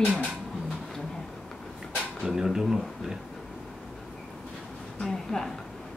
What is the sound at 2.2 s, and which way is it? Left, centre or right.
Speech, centre.